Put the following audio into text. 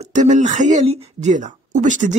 الثمن الخيالي ديالها. وباش تدي.